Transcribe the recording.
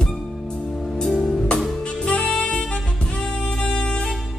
(no speech)